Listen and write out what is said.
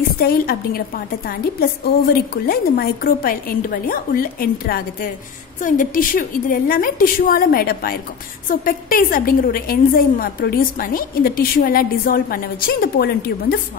Style அப்படிங்கிற பார்ட்டை தாண்டி ப்ளஸ் ஓவரிக்குள்ளே இந்த மைக்ரோபைல் எண்ட் வழியாக உள்ள என்ட்ரு ஆகுது. ஸோ இந்த டிஷ்யூ இதில் எல்லாமே டிஷ்யூவால் மேடப் ஆயிருக்கும். ஸோ பெக்டேஸ் அப்படிங்கிற ஒரு என்சைம் ப்ரொடியூஸ் பண்ணி இந்த டிஷ்யூ எல்லாம் டிசால்வ் பண்ண வச்சு இந்த போலன் டியூப் வந்து